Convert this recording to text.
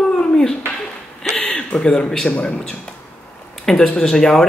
Dormir. Porque dormir se mueve mucho. Entonces, pues eso, ya ahora.